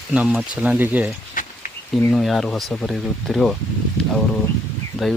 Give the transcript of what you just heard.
ನಮ್ಮ ಚಾನಲಿಗೆ ಇನ್ನೂ ಯಾರು ಹೊಸಬರಿರುತ್ತೀರೋ ಅವರು ದಯವಿಟ್ಟು.